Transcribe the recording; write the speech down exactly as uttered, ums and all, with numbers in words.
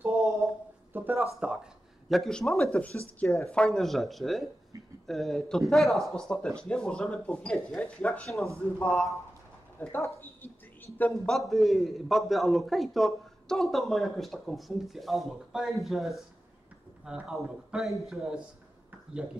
To, to teraz tak, jak już mamy te wszystkie fajne rzeczy, e, to teraz ostatecznie możemy powiedzieć, jak się nazywa, e, tak, i, i, i ten buddy, buddy allocator, to on tam ma jakąś taką funkcję alloc pages, e, alloc pages i jakieś.